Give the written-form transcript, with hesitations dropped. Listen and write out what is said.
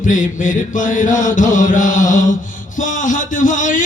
প্রেমের পায়রা ধরা। ফাহাদ ভাই।